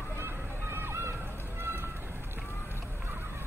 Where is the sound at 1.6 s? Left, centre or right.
Right.